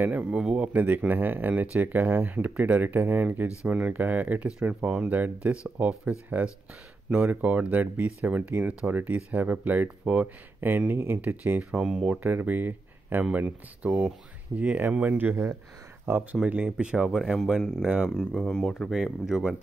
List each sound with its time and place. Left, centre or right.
0.0 s speech: right
11.8 s speech: centre
12.1 s speech: right
16.7 s speech: centre
17.6 s speech: centre
19.2 s speech: centre